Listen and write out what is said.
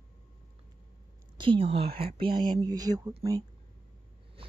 You know how happy I am you're here with me?